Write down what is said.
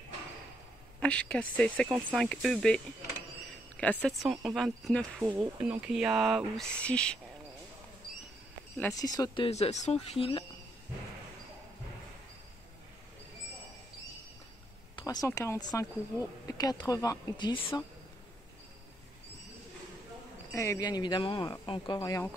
HKC 55 EB à 729 €. Donc il y a aussi la scie sauteuse sans fil, 345,90 €. Et bien évidemment encore et encore.